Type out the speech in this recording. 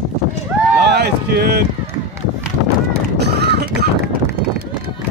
Nice, kid.